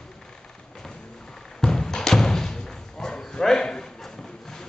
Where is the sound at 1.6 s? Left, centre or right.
Centre.